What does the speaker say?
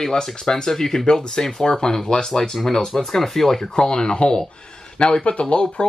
Less expensive. You can build the same floor plan with less lights and windows, but it's going to feel like you're crawling in a hole. Now we put the LowePro